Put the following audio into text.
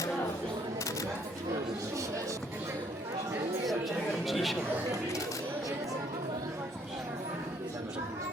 İnşallah.